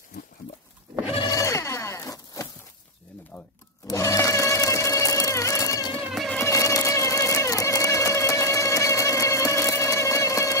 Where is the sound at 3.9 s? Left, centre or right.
Left.